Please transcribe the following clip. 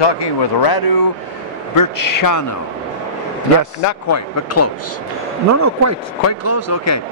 Talking with Radu Berceanu. Yes. Not quite, but close. No, quite. Quite close? Okay.